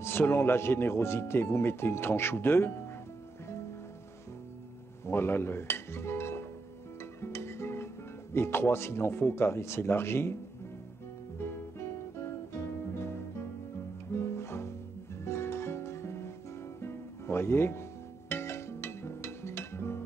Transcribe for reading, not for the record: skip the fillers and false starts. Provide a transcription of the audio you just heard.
Selon la générosité, vous mettez une tranche ou deux. Voilà le... Et trois s'il en faut, car il s'élargit. Voyez.